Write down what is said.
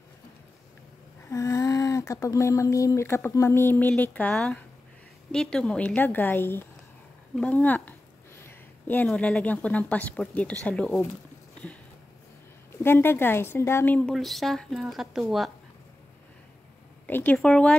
Ah, kapag mamimili ka, dito mo ilagay. Banga. Yan, o, lalagyan ko ng passport dito sa loob. Ganda guys, ang daming bulsa, nakakatuwa. Thank you for watching.